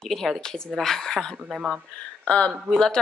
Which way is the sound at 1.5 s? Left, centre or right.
Centre.